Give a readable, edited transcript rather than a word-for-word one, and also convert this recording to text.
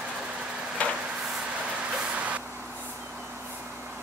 (no speech)